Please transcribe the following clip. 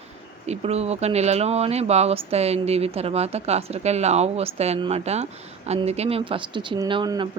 ఇప్పుడు ఒక నెలలోనే బాగా వస్తాయండి ఇవి. తర్వాత కాసరకాయలు లావు వస్తాయన్నమాట. అందుకే మేము ఫస్ట్ చిన్న ఉన్నప్పుడు.